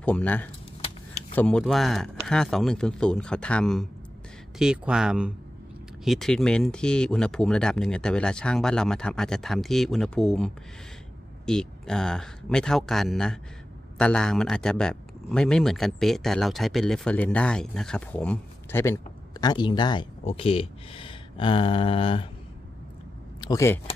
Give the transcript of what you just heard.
ผมนะ สมมุติว่า 52100 เขาทำที่ความ heat treatment ที่อุณหภูมิระดับหนึ่งเนี่ย แต่เวลาช่างบ้านเรามาทำอาจจะทำที่อุณหภูมิอีกไม่เท่ากันนะ ตารางมันอาจจะแบบไม่เหมือนกันเป๊ะ แต่เราใช้เป็น reference ได้นะครับผม ใช้เป็นอ้างอิงได้ โอเค โอเค